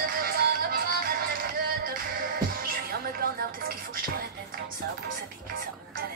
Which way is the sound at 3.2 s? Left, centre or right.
Right.